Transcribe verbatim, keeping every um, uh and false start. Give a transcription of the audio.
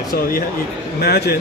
So you, you imagine.